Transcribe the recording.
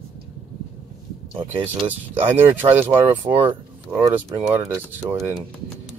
Okay, so this, I never tried this water before. Florida spring water. Let's go ahead and.